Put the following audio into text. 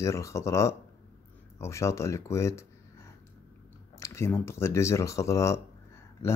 الخضراء أو شاطئ الكويت في منطقة الجزيرة الخضراء.